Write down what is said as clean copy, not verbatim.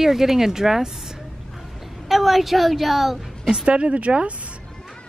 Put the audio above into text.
We are getting a dress. I want JoJo. Instead of the dress?